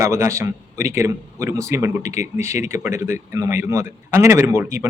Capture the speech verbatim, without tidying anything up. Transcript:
അവകാശം ഒരിക്കലും ഒരു മുസ്ലിം പെൺകുട്ടിക്ക് നിഷേധിക്കപ്പെടരുത് എന്നുമായിരുന്നു അത്. അങ്ങനെ വരുമ്പോൾ ഈ.